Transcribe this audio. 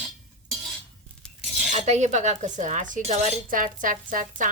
आता हे बघा कसं अशी गवारी चाट चाट चाट.